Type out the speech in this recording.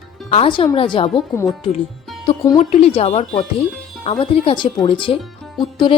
আজ আমরা যাব কুমোরটুলি। তো কুমোরটুলি যাওয়ার পথেই আমাদের কাছে পড়েছে উত্তরে।